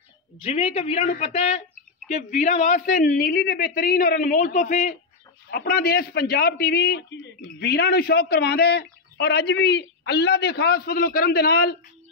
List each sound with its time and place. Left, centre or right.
0.4 s a man's voice: left